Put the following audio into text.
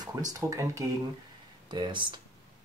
Kunstdruck entgegen. Der ist.